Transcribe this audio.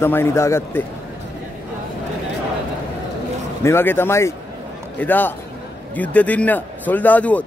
තමයි නිදාගත්තේ. මේ වගේ තමයි එදා යුද්ධ දින්න සොල්දාදුවොත්.